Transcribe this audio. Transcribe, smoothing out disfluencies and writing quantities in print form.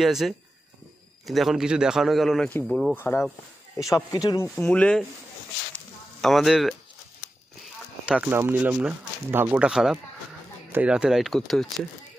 আছে, কিন্তু এখন কিছু দেখানো গেল না, কি বলবো, খারাপ। এই সব কিছুর মূলে আমাদের, থাক নাম নিলাম না, ভাগ্যটা খারাপ, তাই রাতে রাইড করতে হচ্ছে।